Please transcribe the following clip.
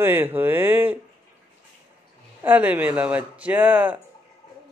ओए होए, अरे मेरा बच्चा।